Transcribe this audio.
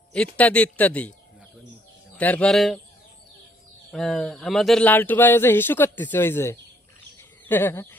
ইত্যাদি ইত্যাদি। তারপরে আমাদের লালটু ভাই ওই যে হিসু করতেছে, ওই যে।